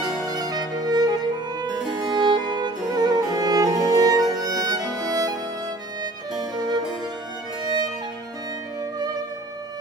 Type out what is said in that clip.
(no speech)